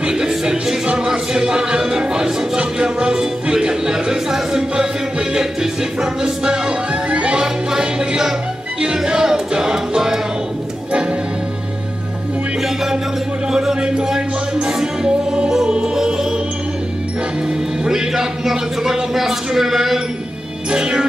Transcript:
We get stitches from our skipper and the price of Tokyo Rose. We get letters lasting perfume, we get dizzy from the smell. What ain't we got? You know darn well. We got nothing to put on a clean white suit. We got nothing to look masculine in. You